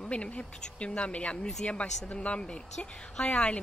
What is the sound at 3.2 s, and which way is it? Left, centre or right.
Speech, left.